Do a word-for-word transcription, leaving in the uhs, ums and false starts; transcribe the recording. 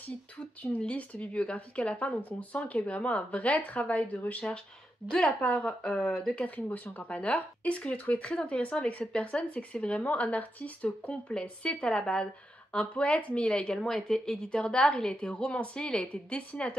Toute une liste bibliographique à la fin, donc on sent qu'il y a eu vraiment un vrai travail de recherche de la part euh, de Catherine Bossuan-Campaner. Et ce que j'ai trouvé très intéressant avec cette personne, c'est que c'est vraiment un artiste complet. C'est à la base un poète, mais il a également été éditeur d'art, il a été romancier, il a été dessinateur.